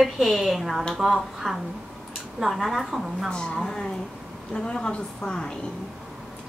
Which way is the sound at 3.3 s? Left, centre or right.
Left.